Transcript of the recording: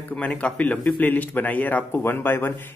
मैंने काफी लंबी प्लेलिस्ट बनाई है और आपको one by one.